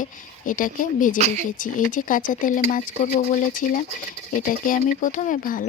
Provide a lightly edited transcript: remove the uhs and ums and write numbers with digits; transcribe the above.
এটাকে ভেজে রেখেছি। এই যে কাঁচা তেলে মাছ করব বলেছিলাম, এটাকে আমি প্রথমে ভালো।